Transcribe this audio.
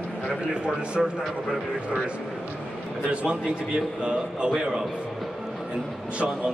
And I believe for the third time we're going to be victorious. If there's one thing to be aware of, and Sean, on